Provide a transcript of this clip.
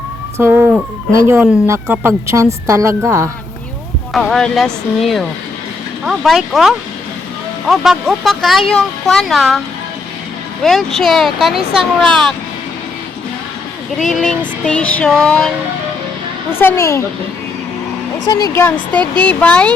So, ngayon, nakapag-chance talaga. More or less new. Oh, bike oh. Oh, bago pa kayong kwan ah. Wheelchair, kanisang rack. Grilling station. Unsa ni? Unsa ni gang? Steady bike?